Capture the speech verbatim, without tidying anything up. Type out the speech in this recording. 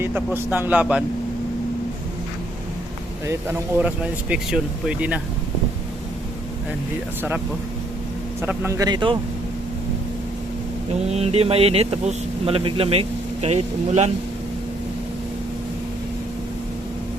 Tapos na ang laban. Kahit anong oras may inspection, pwede na. And sarap oh. Sarap ng ganito. Yung hindi mainit tapos malamig-lamig kahit umulan.